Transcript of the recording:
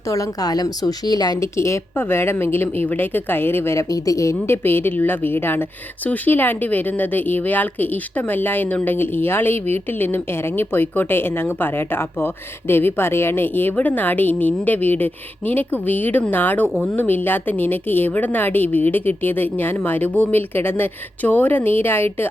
ത്തോളം കാലം സുശീലാൻറ്റിക്ക് എപ്പോൾ വേണമെങ്കിലും ഇവിടേക്ക് കയറി വരാം. ഇത് എന്റെ പേരിലുള്ള വീടാണ്. സുശീലാൻറ്റി വരുന്നത് ഇവയാൾക്ക് ഇഷ്ടമല്ല എന്നുണ്ടെങ്കിൽ ഇയാൾ ഈ വീട്ടിൽ നിന്നും ഇറങ്ങിപ്പോയിക്കോട്ടെ എന്നങ്ങ് പറയട്ടോ. അപ്പോൾ രവി പറയാണ്, എവിടെ നാടി നിന്റെ വീട്? നിനക്ക് വീടും നാടും ഒന്നുമില്ലാത്ത നിനക്ക് എവിടെ നാടി വീട് കിട്ടിയത്? ഞാൻ മരുഭൂമിയിൽ കിടന്ന് ചോര നീരായിട്ട്